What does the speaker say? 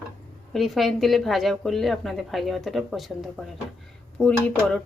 Refine তেলে ভাজা করলে আপনাদের ভাজা অতটা পছন্দ করে না। পুরি, পরোটা।